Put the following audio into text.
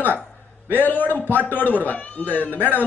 வேலோடும் பாட்டோடும் வருவார். இந்த மேடை.